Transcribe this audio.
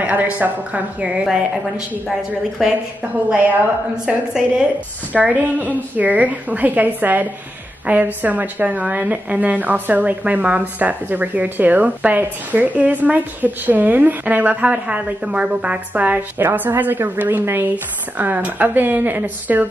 My other stuff will come here, but I want to show you guys really quick the whole layout. I'm so excited. Starting in here, like I said, I have so much going on, and then also like my mom's stuff is over here too. But here is my kitchen, and I love how it had like the marble backsplash. It also has like a really nice oven and a stove.